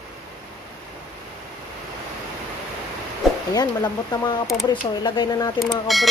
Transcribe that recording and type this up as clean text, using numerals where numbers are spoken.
Ayan, malambot na mga kapobre. So ilagay na natin mga kapobre.